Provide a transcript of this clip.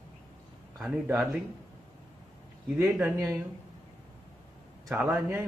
కానీ డార్లింగ్, ఇదేంటి అన్యాయం? చాలా అన్యాయం.